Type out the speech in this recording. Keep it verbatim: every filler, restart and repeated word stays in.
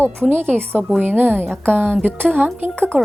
분위기 있어 보이는 약간 mute한 핑크 컬러.